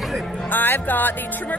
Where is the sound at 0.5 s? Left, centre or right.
Left.